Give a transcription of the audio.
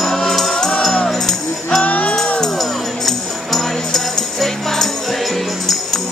Somebody tried to take my place.